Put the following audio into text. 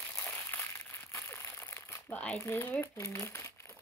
But I did open you.